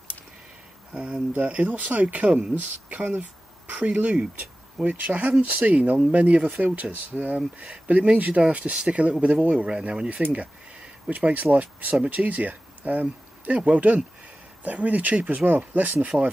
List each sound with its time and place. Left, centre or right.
0.9 s speech: centre
1.4 s speech: right